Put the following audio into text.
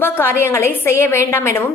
காரியங்களை செய்ய வேண்டாம் எனவும்.